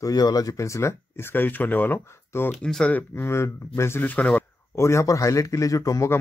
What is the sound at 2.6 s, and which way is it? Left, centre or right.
Speech, centre.